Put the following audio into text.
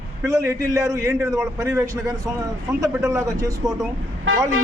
పిల్లలు ఎటు వెళ్ళారు ఏంటి అనేది వాళ్ళ పర్యవేక్షణ కానీ సొంత బిడ్డల్లాగా చేసుకోవటం, వాళ్ళు.